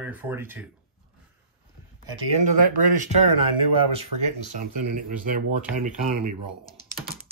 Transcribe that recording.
42. At the end of that British turn, I knew I was forgetting something, and it was their wartime economy roll.